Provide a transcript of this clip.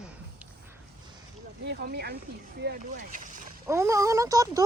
นี่เขามีอันผีเสื้อด้วย โอ้ไม่เอาน้องจอดดู